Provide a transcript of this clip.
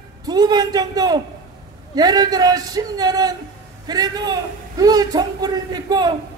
두 번 정도, 예를 들어 10년은 그래도 그 정부를 믿고.